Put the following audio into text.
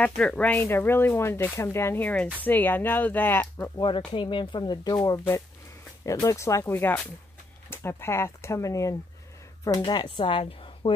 After it rained, I really wanted to come down here and see. I know that water came in from the door, but it looks like we got a path coming in from that side.